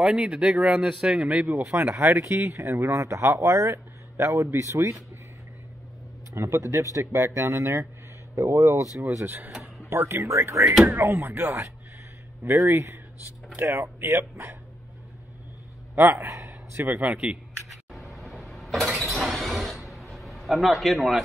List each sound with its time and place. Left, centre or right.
0.0 s a man's voice: centre
1.8 s speech: right
2.2 s speech: right
6.3 s speech: right
9.2 s speech: right
10.6 s a man's voice: centre
10.9 s speech: right
16.1 s a man's voice: right
16.9 s a man's voice: centre
17.9 s a sound: centre